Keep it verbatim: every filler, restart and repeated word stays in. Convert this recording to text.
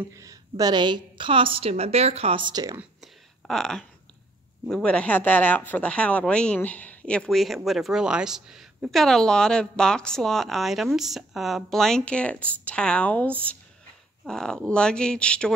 But a costume, a bear costume. Uh, we would have had that out for the Halloween if we would have realized. We've got a lot of box lot items, uh, blankets, towels, uh, luggage, storage.